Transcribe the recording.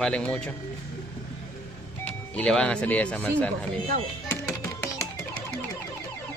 Valen mucho. Y le van a salir esas manzanas, amigos.